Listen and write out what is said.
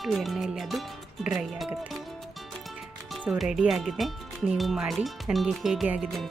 ಎಣ್ಣೆಯಲ್ಲಿ ಅದು ಡ್ರೈ ಆಗುತ್ತೆ. ಸೊ ರೆಡಿ ಆಗಿದೆ. ನೀವು ಮಾಡಿ, ನನಗೆ ಹೇಗೆ ಆಗಿದೆ ಅಂತ.